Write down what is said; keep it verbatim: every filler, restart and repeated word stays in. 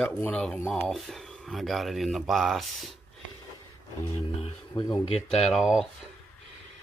Got one of them off. I got it in the vise, and uh, we're gonna get that off.